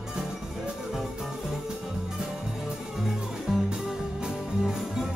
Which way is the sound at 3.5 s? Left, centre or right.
Centre.